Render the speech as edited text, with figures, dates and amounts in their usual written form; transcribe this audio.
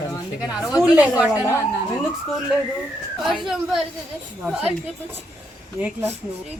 అందుకని స్కూల్ లేదు ఇవాళ? ఎందుకు స్కూల్ లేదు? వర్షం పడుతుంది. ఏ క్లాస్ నువ్వు?